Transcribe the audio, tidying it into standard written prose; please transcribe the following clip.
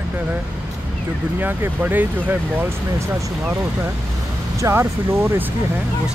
Centre है जो दुनिया के बड़े जो है मॉल्स में इसका शुमार होता है। 4 फ्लोर इसके हैं। वो।